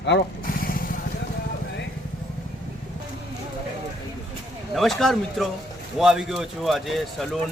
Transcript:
નમસ્કાર મિત્રો, હું આવી ગયો છું આજે સલૂન.